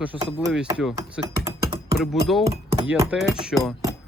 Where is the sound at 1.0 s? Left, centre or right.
Centre.